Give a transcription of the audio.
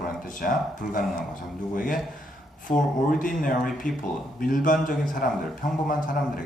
라는 뜻이야. 불가능한 것은 누구에게? For ordinary people, 일반적인 사람들, 평범한 사람들에게.